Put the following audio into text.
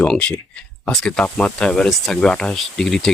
অংশে। আজকে তাপমাত্রা অ্যাভারেজ থাকবে 28 ডিগ্রি থেকে।